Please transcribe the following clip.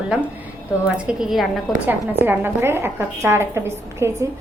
বললাম। তো আজকে কী কী রান্না করছি, এখন আছি রান্নাঘরে, এক কাপ চা আর একটা বিস্কুট খেয়েছি।